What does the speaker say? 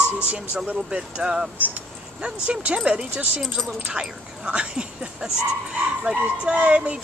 He seems a little bit, doesn't seem timid, he just seems a little tired. Just like he's, hey, me.